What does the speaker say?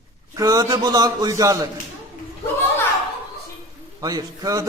Kağıdı bulan uygarlık. Hayır. Kağıdı.